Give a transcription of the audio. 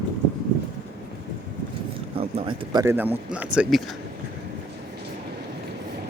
От давайте перейдемо на цей бік.